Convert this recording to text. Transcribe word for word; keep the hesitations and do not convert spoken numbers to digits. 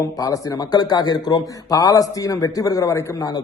பாலஸ்தீன மக்களுக்காக இருக்கிறோம். பாலஸ்தீனம் வெற்றி பெறுகிற வரைக்கும் நாங்கள்.